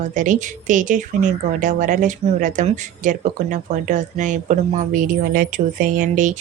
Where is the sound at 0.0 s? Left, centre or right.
Right.